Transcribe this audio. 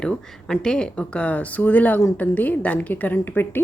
అంటే ఒక సూదిలాగా ఉంటుంది, దానికి కరెంటు పెట్టి.